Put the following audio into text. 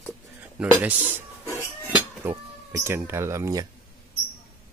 Nulis tuh bagian dalamnya.